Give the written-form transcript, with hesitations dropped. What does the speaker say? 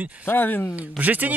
Та він. В жестяні.